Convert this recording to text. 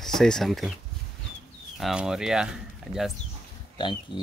Say something. Moria, I just thank you.